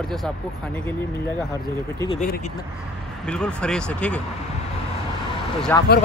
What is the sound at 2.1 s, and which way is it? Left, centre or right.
Speech, left.